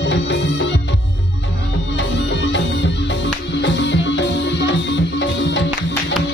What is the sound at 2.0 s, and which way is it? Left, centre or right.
Music, left.